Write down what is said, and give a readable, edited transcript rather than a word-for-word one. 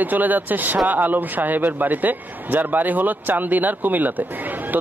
চলে যাচ্ছে শাহ আলম সাহেবের বাড়িতে, যার বাড়ি হলো চান্দিনার কুমিল্লাতে। তো।